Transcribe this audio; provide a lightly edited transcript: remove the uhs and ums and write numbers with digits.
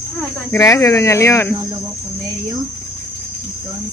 Gracias, doña León. No lo voy a comer yo. Entonces.